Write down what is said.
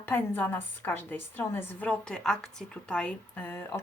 Napędza nas z każdej strony, zwroty akcji tutaj.